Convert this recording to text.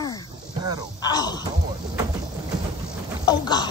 Paddle. Oh. Oh God.